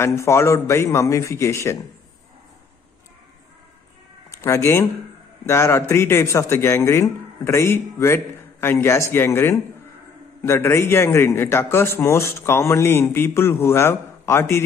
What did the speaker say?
And followed by mummification. Again, there are three types of the gangrene: dry, wet and gas gangrene. The dry gangrene, it occurs most commonly in people who have arterial